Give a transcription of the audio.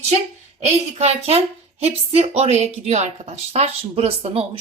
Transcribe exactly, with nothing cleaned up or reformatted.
İçin el yıkarken hepsi oraya gidiyor arkadaşlar. Şimdi burası da ne olmuş?